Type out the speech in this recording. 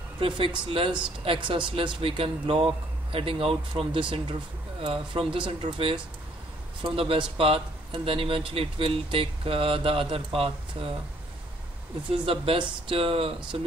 Prefix list, access list, we can block heading out from this interface from the best path, and then eventually it will take the other path. This is the best solution.